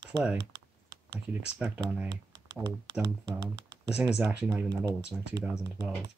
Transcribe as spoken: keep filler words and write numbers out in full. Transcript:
Play, like you'd expect on a old dumb phone. This thing is actually not even that old, it's like two thousand twelve.